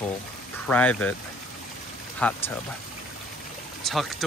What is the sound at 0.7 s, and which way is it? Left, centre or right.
Speech, centre.